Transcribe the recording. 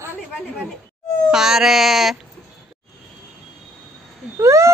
Are.